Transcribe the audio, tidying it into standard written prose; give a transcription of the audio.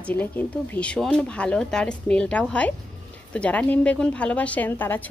ভাজলে কিন্তু ভীষণ ভালো তার স্মেলটাও হয়। তো যারা নিম বেগুন ভালোবাসেন তারা।